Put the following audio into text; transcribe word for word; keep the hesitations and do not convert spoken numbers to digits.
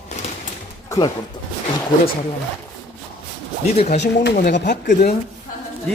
큰일 날 뻔했다. 우리 고래 사료. 니들 간식 먹는 거 내가 봤거든.